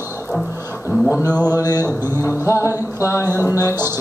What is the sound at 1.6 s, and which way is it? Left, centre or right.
Music, left.